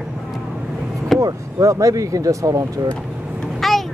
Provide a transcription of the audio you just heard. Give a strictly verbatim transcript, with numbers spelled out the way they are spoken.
Of course. Well, maybe you can just hold on to her. I.